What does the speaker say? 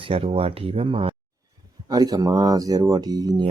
ဆရာတို့ကဒီဘက်မှာအဲ့ဒီခါမှာဆရာတို့ကဒီနေ